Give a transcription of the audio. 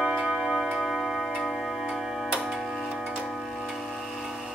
(no speech)